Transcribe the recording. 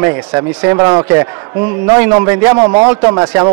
Messa. Mi sembrano che noi non vendiamo molto, ma siamo